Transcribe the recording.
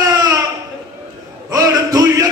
ہݨ توں۔